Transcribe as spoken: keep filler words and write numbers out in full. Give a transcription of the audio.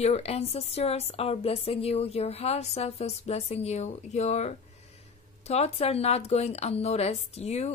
Your ancestors are blessing you. Your higher self is blessing you. Your thoughts are not going unnoticed. You